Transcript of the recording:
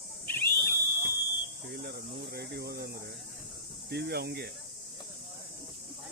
Tailor ಮೂರು ರೈಡಿಗೆ ಹೋದಂದ್ರೆ TV ಅವಂಗೆ.